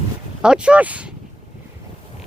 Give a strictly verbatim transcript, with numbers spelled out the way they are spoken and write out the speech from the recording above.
Oh, sus!